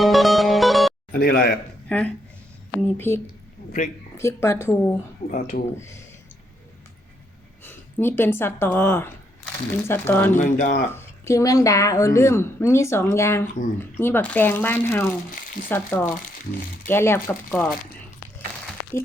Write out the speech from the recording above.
อันนี้อะไรอ่ะ ฮะ อันนี้พริก พริก พริกปลาทู ปลาทู นี่เป็นสตอ เป็นสตอนี่ แมงดา พริกแมงดาเออลืม มันมีสองอย่าง อืม นี่บักแตงบ้านเฮาสตอ อืม แกะแล้วกรอบๆที่